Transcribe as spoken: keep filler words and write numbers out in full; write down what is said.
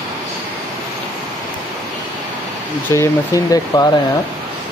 जो ये मशीन देख पा रहे हैं आप।